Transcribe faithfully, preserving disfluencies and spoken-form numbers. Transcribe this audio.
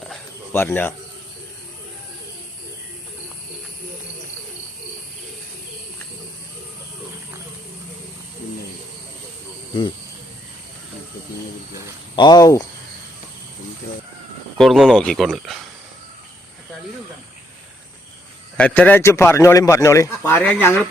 പറഞ്ഞ. ഔ, കൊടുന്ന് നോക്കിക്കൊണ്ട് എത്ര വെച്ച് പറഞ്ഞോളിയും പറഞ്ഞോളി. പറയാൻ ഞങ്ങൾ.